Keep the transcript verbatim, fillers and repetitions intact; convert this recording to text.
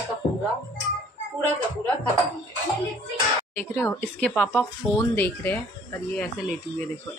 का पूरा पूरा का पूरा खत्म हो गया। देख रहे हो, इसके पापा फ़ोन देख रहे हैं और ये ऐसे लेटी हुई है, देखो।